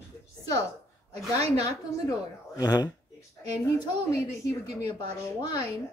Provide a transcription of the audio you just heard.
So a guy knocked on the door, and he told me that he would give me a bottle of wine.